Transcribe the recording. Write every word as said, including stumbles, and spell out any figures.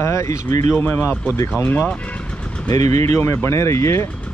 है। इस वीडियो में मैं आपको दिखाऊंगा, मेरी वीडियो में बने रहिए।